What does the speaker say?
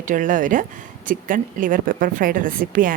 ആയിട്ടുള്ള ഒരു chicken liver pepper fried റെസിപ്പിയാണ്.